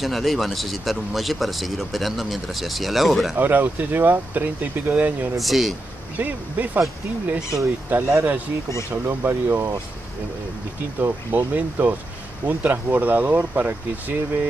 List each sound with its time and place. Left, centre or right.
0.0 s speech: centre
3.3 s speech: right
5.4 s speech: centre
6.1 s speech: right
7.9 s speech: right
11.0 s speech: right